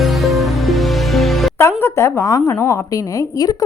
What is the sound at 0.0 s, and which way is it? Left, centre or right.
Music, centre.